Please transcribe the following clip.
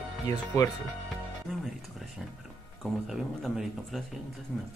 y esfuerzo. No hay meritocracia en el Perú. Como sabemos, la meritocracia es la